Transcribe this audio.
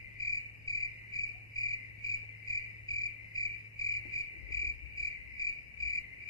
(no speech)